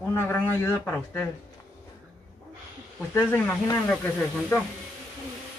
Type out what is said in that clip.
Una gran ayuda para ustedes. ¿Ustedes se imaginan lo que se juntó?